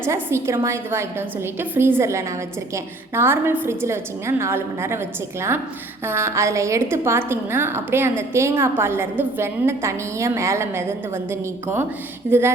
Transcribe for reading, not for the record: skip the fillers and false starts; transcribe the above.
வச்சா சீக்கிரமாக இதுவாகிடும்னு சொல்லிட்டு ஃப்ரீசரில் நான் வச்சுருக்கேன். நார்மல் ஃப்ரிட்ஜில் வச்சிங்கன்னா 4 மணி நேரம் வச்சுக்கலாம். அதில் எடுத்து பார்த்திங்கன்னா அப்படியே அந்த தேங்காய் பால்லேருந்து வெண்ணெய் தனியாக மேலே மிதந்து வந்து நிற்கும். இதுதான்.